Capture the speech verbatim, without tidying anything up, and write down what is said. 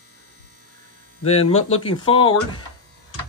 Then looking forward,